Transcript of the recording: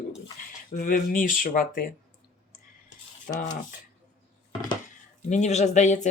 вимішувати. Так. Мені вже здається,